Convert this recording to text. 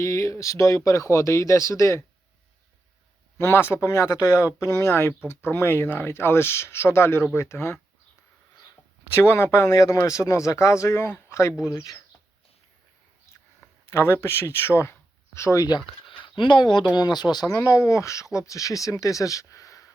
І сюди переходить, і йде сюди. Ну, масло поміняти, то я поміняю, промию навіть. Але ж що далі робити, га? Цього, напевно, я думаю, все одно заказую, хай будуть. А ви пишіть, що і як. Нового дому насоса, на нового, хлопці, 6-7 тисяч.